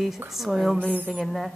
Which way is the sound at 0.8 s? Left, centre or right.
Centre.